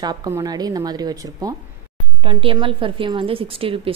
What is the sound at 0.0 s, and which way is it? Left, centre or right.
A woman's voice, centre.